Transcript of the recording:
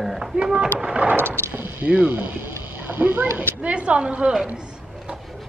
Here, Mom. It's huge. He's like this on the hooves.